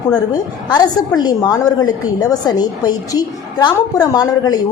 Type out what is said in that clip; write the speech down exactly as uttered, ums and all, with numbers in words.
விழிப்புணர்வு, அரசு பள்ளி மாணவர்களுக்கு இலவச நீட் பயிற்சி, கிராமப்புற மாணவர்களை.